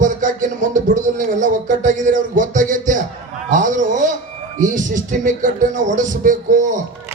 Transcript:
ಬದುಕಾಕಿನ ಮುಂದೆ ಬಿಡುದಿಲ್ಲ. ನೀವೆಲ್ಲ ಒಕ್ಕಟ್ಟಾಗಿದ್ದೀರಿ, ಅವ್ರಿಗೆ ಗೊತ್ತಾಗೈತೆ. ಆದ್ರೂ ಈ ಸಿಸ್ಟಮಿಕ್ ಕಟ್ಟನ್ನು ಒಡೆಸಬೇಕು.